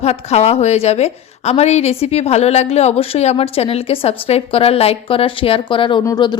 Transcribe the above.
ভাত খাওয়া হয়ে যাবে। আমার এই রেসিপি ভালো লাগলে অবশ্যই আমার চ্যানেলকে সাবস্ক্রাইব করার, লাইক করার, শেয়ার করার অনুরোধ।